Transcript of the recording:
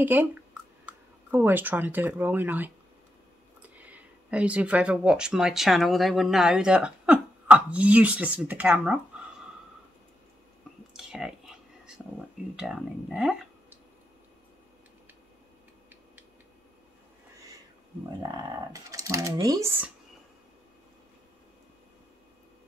Again, always trying to do it wrong, ain't I? Those who've ever watched my channel, they will know that I'm useless with the camera. Okay, so I want you down in there. We'll have one of these.